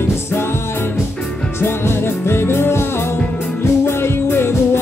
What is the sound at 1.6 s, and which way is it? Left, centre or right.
Music, left.